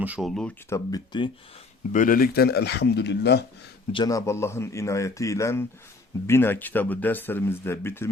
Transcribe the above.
Olduğu kitap bitti. Böylelikle elhamdülillah Cenab-ı Allah'ın inayetiyle Bina kitabı derslerimizde bitirmiş.